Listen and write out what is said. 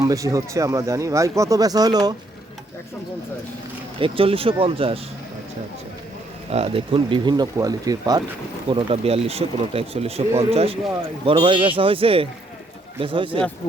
বেশি হচ্ছে আমরা জানি। ভাই কত বেচা হলো? 4150। আচ্ছা আচ্ছা। দেখুন বিভিন্ন কোয়ালিটির পাট, কোনোটা 4200, কোনোটা 4150। বড় ভাই বেচা হয়েছে? বেচা হয়েছে?